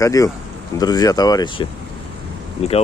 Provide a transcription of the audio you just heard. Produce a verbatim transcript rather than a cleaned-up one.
Ходил, друзья, товарищи. Никого.